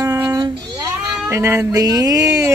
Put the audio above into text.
Buenos días.